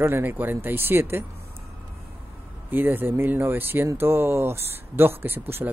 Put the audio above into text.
En el 47 y desde 1902 que se puso la